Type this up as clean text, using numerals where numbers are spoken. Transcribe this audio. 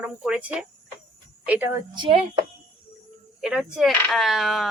গরম করেছে। এটা হচ্ছে।